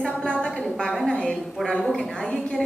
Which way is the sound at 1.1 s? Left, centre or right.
Centre.